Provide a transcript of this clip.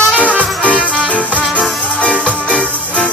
(no speech)